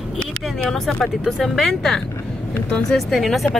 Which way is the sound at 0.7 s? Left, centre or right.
Centre.